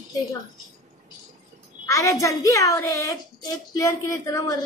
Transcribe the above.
देखा। अरे जल्दी आओ रे, एक प्लेयर के लिए इतना मर।